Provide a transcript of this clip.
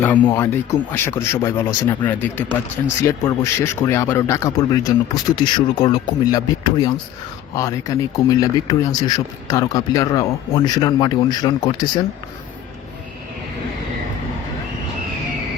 আসসালামু আলাইকুম, আশা করি সবাই ভালো আছেন। আপনারা দেখতে পাচ্ছেন সিলেট পর্ব শেষ করে আবারও ঢাকা পর্বের জন্য প্রস্তুতি শুরু করলো কুমিল্লা ভিক্টোরিয়ান্স। আর এখানে কুমিল্লা ভিক্টোরিয়ান্সের সব তারকা প্লেয়াররা অনুশীলন মাঠে অনুশীলন করতেছেন।